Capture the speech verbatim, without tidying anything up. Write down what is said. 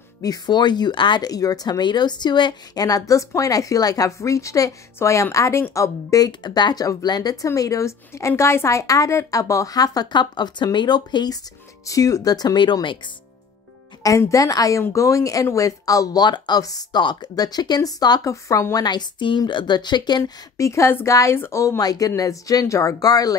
before you add your tomatoes to it. And at this point, I feel like I've reached it. So I am adding a big batch of blended tomatoes. And guys, I added about half a cup of tomato paste to the tomato mix. And then I am going in with a lot of stock, the chicken stock from when I steamed the chicken, because guys, oh my goodness, ginger, garlic,